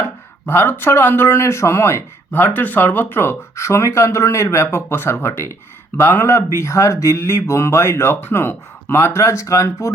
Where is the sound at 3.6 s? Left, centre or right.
Left.